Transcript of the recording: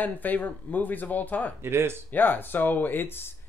10 favorite movies of all time. It is. Yeah, so it's.